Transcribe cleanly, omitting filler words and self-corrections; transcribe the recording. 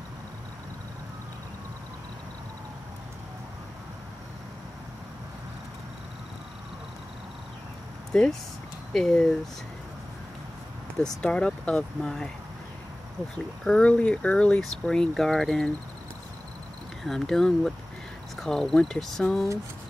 This is the startup of my hopefully early, early spring garden. I'm doing what is called winter sown.